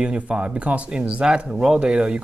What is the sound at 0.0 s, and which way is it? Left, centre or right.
Speech, right.